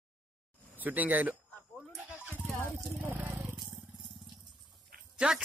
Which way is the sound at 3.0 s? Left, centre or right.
Right.